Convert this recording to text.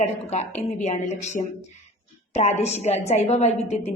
കടക്കുക എന്നിവയാണ് ലക്ഷ്യം. പ്രാദേശിക ജൈവ വൈവിധ്യത്തിന്റെ.